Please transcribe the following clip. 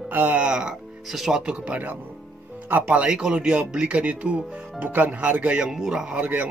sesuatu kepadamu. Apalagi kalau dia belikan itu bukan harga yang murah, harga yang